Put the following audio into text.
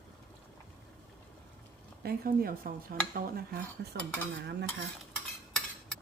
แป้งข้าวเหนียว2ช้อนโต๊ะนะคะ ผสมกับน้ำนะคะ